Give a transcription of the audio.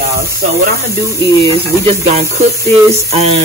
So what I'm gonna do is we just gonna cook this on.